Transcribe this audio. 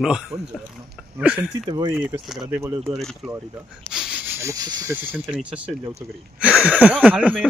Buongiorno. Non sentite voi questo gradevole odore di Florida? È lo stesso che si sente nei cessi degli autogrill. Però almeno